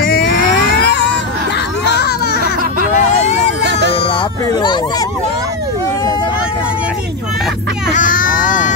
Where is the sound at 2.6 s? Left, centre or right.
Right.